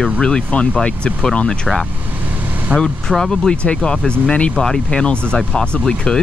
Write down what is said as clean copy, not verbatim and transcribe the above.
A really fun bike to put on the track. I would probably take off as many body panels as I possibly could.